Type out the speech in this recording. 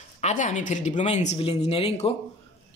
आज हामी फेरि diploma in civil इन्जिनियरिङको।